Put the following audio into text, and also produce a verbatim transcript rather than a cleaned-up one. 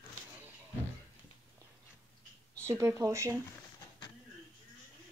Super Potion.